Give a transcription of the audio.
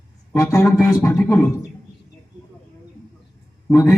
वातावरण त्यावेळेस प्रतिकूल होतं. मध्ये.